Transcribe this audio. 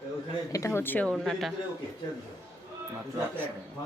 এটা হচ্ছে ওড়নাটা। মাত্র 800 টাকা।